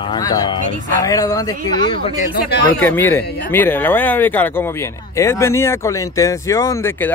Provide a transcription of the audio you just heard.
Ah, cabal. A ver a dónde es que vive, porque nunca Porque mire, le voy a explicar cómo viene. Él venía con la intención de quedar.